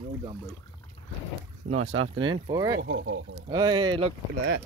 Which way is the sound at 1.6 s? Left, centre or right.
Right.